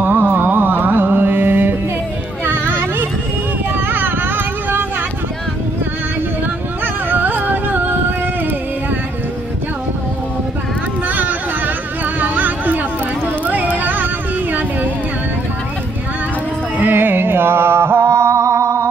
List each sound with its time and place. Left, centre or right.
0.0 s music: right
2.4 s a sound: right
3.7 s vehicle: right
6.8 s music: right
11.1 s a sound: right
16.8 s music: right